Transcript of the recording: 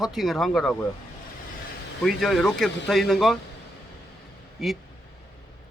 커팅을 한 거라고요. 보이죠? 이렇게 붙어 있는 걸 이.